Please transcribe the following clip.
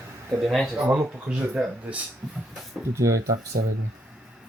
Кабінеті. А ну покажи, де десь. Тут його і так все видно.